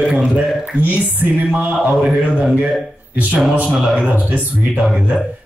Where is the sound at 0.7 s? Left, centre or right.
Right.